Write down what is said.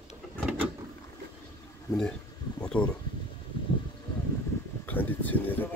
Mine, motorı. Kondicioneri.